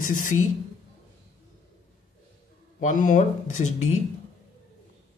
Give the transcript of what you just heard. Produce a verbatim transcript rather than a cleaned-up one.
This is C. One more, this is D.